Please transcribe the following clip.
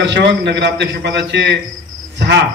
नगरसेवक, नगराध्यक्षपदाचे 6.